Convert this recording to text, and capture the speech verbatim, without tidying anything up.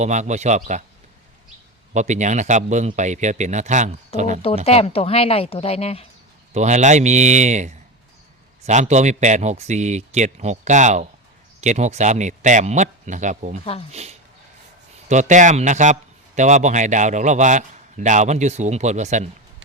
บ่มักบ่ชอบก็ บ่เป็นหยังนะครับ เบิ่งไปเพื่อเป็นแนวทาง ตัว เท่านั้น ตัว นะครับ แต้มตัวไฮไลท์ตัวใดแน่ ตัวไฮไลท์มี สามตัวมีแปดหกสี่เจ็ดหกเก้าเจ็ดหกสามนี่แต้มหมดนะครับผม ค่ะ ตัวแต้มนะครับ แต่ว่าบ่ให้ดาวดอกเราว่า ดาวมันอยู่สูงโพดว่าซั่น